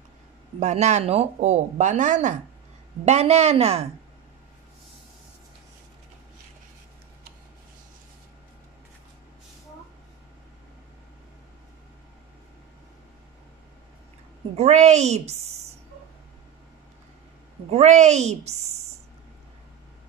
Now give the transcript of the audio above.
Banano o banana. Banana. Grapes. Grapes.